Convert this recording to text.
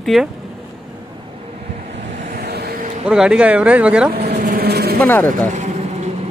है और गाड़ी का एवरेज वगैरह बना रहता है।